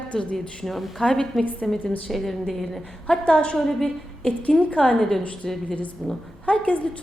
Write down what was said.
Diye düşünüyorum. Kaybetmek istemediğimiz şeylerin değerini. Hatta şöyle bir etkinlik haline dönüştürebiliriz bunu. Herkes lütfen.